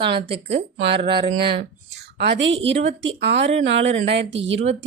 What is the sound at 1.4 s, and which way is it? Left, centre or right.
A woman's voice, right.